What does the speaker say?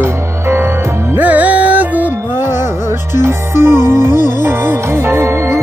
Never much too soon.